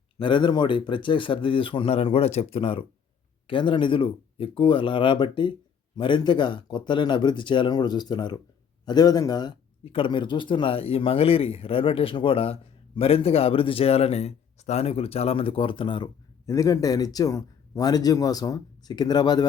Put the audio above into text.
నరేంద్ర మోడీ ప్రత్యేక శ్రద్ధ తీసుకుంటున్నారని కూడా చెప్తున్నారు. కేంద్ర నిధులు ఎక్కువ రాబట్టి మరింతగా కొత్త లైన్ అభివృద్ధి చేయాలని కూడా చూస్తున్నారు. అదేవిధంగా ఇక్కడ మీరు చూస్తున్న ఈ మంగళగిరి రైల్వే స్టేషన్ కూడా మరింతగా అభివృద్ధి చేయాలని స్థానికులు చాలామంది కోరుతున్నారు. ఎందుకంటే నిత్యం వాణిజ్యం కోసం సికింద్రాబాద్.